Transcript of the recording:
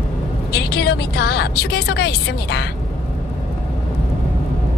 1km 앞 휴게소가 있습니다.